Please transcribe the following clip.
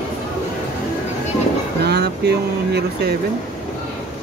Nahanap ko yung Hero 7.